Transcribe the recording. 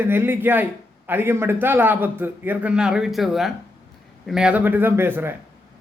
நெல்லிக்காய் அதிகம் எடுத்தால் ஆபத்து, ஏற்கனவே அறிவித்தது தான். இன்னை அதை பற்றி தான் பேசுகிறேன்.